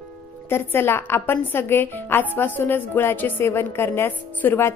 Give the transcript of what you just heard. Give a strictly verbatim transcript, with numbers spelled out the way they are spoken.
तर चला आपण सगळे आजपासूनच गुळाचे सेवन करण्यास सुरुवात.